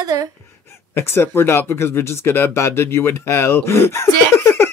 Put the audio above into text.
Except we're not, because we're just gonna abandon you in hell. Dick!